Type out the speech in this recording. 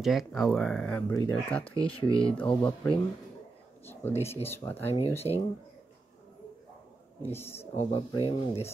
Inject our breeder catfish with Ovaprim. So this is what I'm using. This Ovaprim, this